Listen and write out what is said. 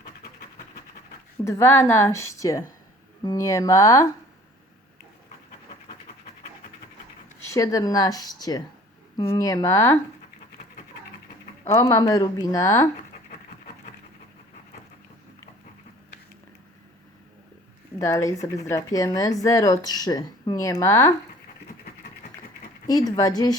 12 nie ma. 17 nie ma. O, mamy Rubina. Dalej sobie zdrapiemy. 0,3 nie ma. I 20.